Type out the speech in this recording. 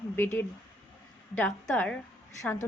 বেডের ডাক্তার শান্তনু।